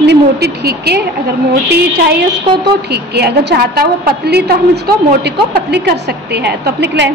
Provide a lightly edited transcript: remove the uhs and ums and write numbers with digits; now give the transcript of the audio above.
मोटी ठीक है, अगर मोटी चाहिए उसको तो ठीक है, अगर चाहता वो पतली तो हम इसको मोटी को पतली कर सकते हैं। तो अपने क्लाइंट।